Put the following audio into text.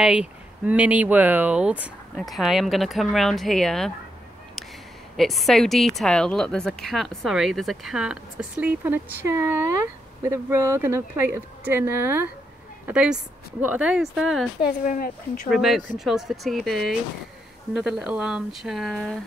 Miniworld. Okay, I'm going to come round here. It's so detailed. Look, there's a cat. Sorry, there's a cat asleep on a chair with a rug and a plate of dinner. Are those, what are those there? There's remote controls. Remote controls for TV. Another little armchair.